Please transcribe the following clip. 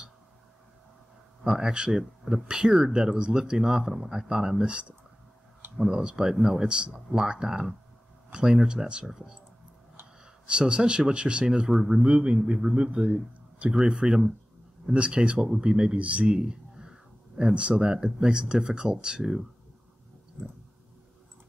Actually, it appeared that it was lifting off, and I thought I missed one of those, but no, it's locked on planar to that surface. So essentially what you're seeing is we've removed the degree of freedom, in this case what would be maybe Z, and so that it makes it difficult to.